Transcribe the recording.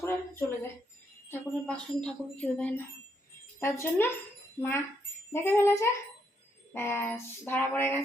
করে চলে যায়, ঠাকুরের বাসন ঠাকুর খেতে দেয় না, তার জন্য মা দেখে ফেলেছে, ব্যাস ধরা পড়ে গেছে।